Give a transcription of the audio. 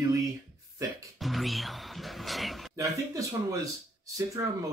Really thick. Real thick. Now I think this one was Citra,